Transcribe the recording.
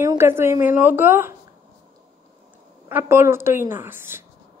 Ukazujeme logo Apollo 13.